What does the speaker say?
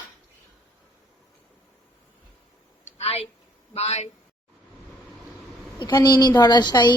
Hi, bye. এখানে ইনি ধরাশায়ী।